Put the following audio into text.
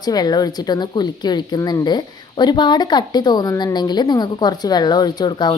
വെള്ളം ഒഴിച്ചിട്ടൊന്ന് കുലുക്കി ഒഴിക്കുന്നുണ്ട്. ഒരുപാട് കട്ടി തോന്നുന്നുണ്ടെങ്കിൽ നിങ്ങൾക്ക് കുറച്ച് വെള്ളം ഒഴിച്ചു കൊടുക്കാവുന്ന.